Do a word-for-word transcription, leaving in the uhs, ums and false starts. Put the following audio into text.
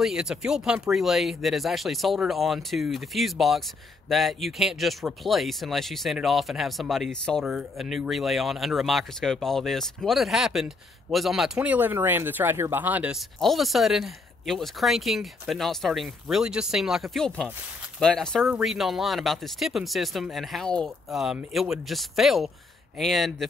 It's a fuel pump relay that is actually soldered onto the fuse box that you can't just replace unless you send it off and have somebody solder a new relay on under a microscope, all of this. What had happened was on my twenty eleven Ram that's right here behind us, all of a sudden it was cranking but not starting. Really just seemed like a fuel pump. But I started reading online about this T I P M system and how um, it would just fail, and the